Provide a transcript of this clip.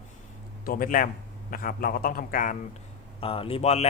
ตัวเม็ดแรมนะครับ เราก็ต้องทำการ rebond.